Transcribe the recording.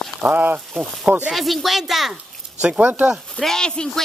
Ah, con 3.50. 50? 3.50.